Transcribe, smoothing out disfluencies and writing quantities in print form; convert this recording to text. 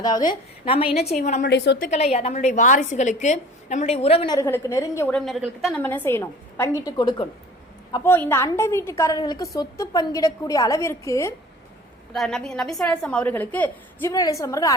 அதாவது நம்ம என்ன செய்வோம், நம்மளுடைய சொத்துக்களை நம்மளுடைய வாரிசுகளுக்கு, நம்மளுடைய உறவினர்களுக்கு, நெருங்கிய உறவினர்களுக்கு தான் நம்ம என்ன செய்யணும், பங்கிட்டு கொடுக்கணும். அப்போ இந்த அண்டை வீட்டுக்காரர்களுக்கு சொத்து பங்கிடக்கூடிய அளவிற்கு நபி ஸல்லல்லாஹு அலைஹி வஸல்லம் அவர்களுக்கு ஜிப்ரீல் அலைஹிஸ்ஸலாம் அவர்கள்.